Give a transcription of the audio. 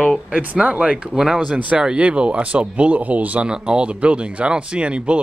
It's not like when I was in Sarajevo, I saw bullet holes on all the buildings. I don't see any bullet